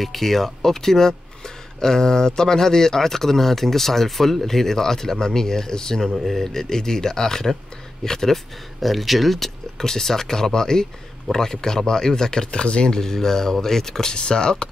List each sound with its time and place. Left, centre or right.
0.0 s speech: centre
8.8 s speech: centre; by 13.0 s left
13.0 s speech: centre